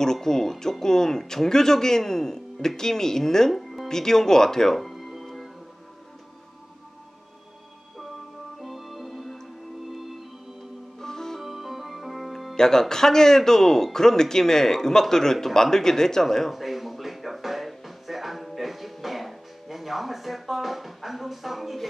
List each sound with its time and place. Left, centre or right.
0.0 s speech: centre
3.5 s music: centre
3.9 s speech: centre
4.7 s music: centre
8.5 s music: centre
11.0 s music: centre
11.4 s music: centre
12.5 s speech: centre
16.5 s music: centre